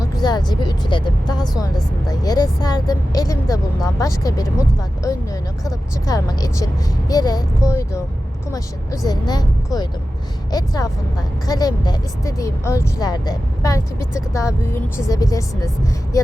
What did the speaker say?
Güzelce bir ütüledim. Daha sonrasında yere serdim. Elimde bulunan başka bir mutfak önlüğünü kalıp çıkarmak için yere koyduğum kumaşın üzerine koydum. Etrafından kalemle istediğim ölçülerde belki bir tık daha büyüğünü çizebilirsiniz. Ya